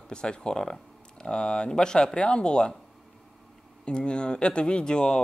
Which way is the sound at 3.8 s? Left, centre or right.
Left.